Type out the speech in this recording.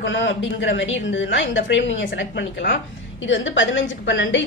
இருக்கணும் அப்படிங்கிற மாதிரி இருந்ததுன்னா இந்த ஃப்ரேம் நீங்க செலக்ட் பண்ணிக்கலாம். இது வந்து 15க்கு 12.